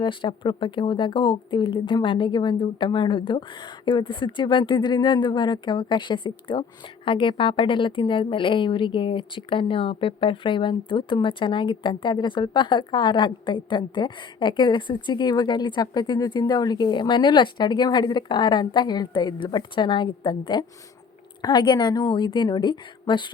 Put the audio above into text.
ಅಷ್ಟೇ ಅಪರೂಪಕ್ಕೆ ಹೋದಾಗ ಹೋಗ್ತೀವಿ, ಇಲ್ಲದಿದ್ದರೆ ಮನೆಗೆ ಬಂದು ಊಟ ಮಾಡೋದು. ಇವತ್ತು ಸುಚ್ಚಿ ಬಂದಿದ್ದರಿಂದ ಒಂದು ಬರೋಕ್ಕೆ ಅವಕಾಶ ಸಿಕ್ತು. ಹಾಗೆ ಪಾಪಡೆಲ್ಲ ತಿಂದಾದಮೇಲೆ ಇವರಿಗೆ chicken pepper fry ಬಂತು, ತುಂಬ ಚೆನ್ನಾಗಿತ್ತಂತೆ. ಆದರೆ ಸ್ವಲ್ಪ ಖಾರ ಆಗ್ತಾಯಿತ್ತಂತೆ. ಯಾಕೆಂದರೆ ಸುಚ್ಚಿಗೆ ಇವಾಗ ಅಲ್ಲಿ ಚಪ್ಪೆ ತಿಂದು ತಿಂದು ಅವಳಿಗೆ ಮನೇಲೂ ಅಷ್ಟೇ ಅಡುಗೆ ಮಾಡಿದರೆ ಖಾರ ಅಂತ ಹೇಳ್ತಾ ಇದ್ಲು, ಬಟ್ ಚೆನ್ನಾಗಿತ್ತಂತೆ. ಹಾಗೆ ನಾನು ಇದೇ ನೋಡಿ.